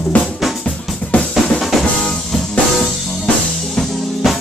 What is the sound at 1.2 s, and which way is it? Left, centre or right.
Drum, centre.